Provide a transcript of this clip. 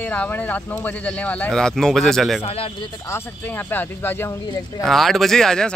रावण रात 9 बजे जलने वाला है। रात 9 बजे जलेगा। 8:30 बजे तक आ सकते हैं। यहाँ पे आतिशबाजियाँ होंगी, इलेक्ट्रिक। 8 बजे ही आ जाए।